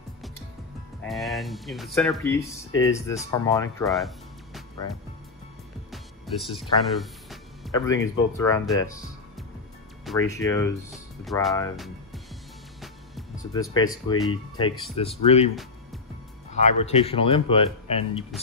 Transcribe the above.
And you know, the centerpiece is this harmonic drive, right? This is kind of, everything is built around this. The ratios, the drive. And so this basically takes this really high rotational input and you can